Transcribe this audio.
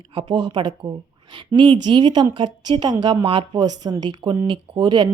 అపోహపడకు. నీ జీవితం ఖచ్చితంగా మార్పు వస్తుంది. కొన్ని.